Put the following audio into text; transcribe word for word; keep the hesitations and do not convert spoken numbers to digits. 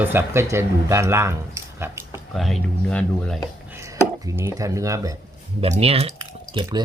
รศัพท์ก็จะอยู่ด้านล่างครับ ก็ให้ดูเนื้อดูอะไร ทีนี้ถ้าเนื้อแบบแบบเนี้ยเก็บเลย